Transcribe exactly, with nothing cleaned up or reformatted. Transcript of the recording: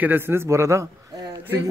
Edersiniz bu arada. Siz-